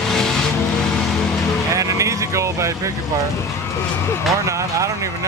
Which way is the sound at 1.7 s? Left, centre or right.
Right.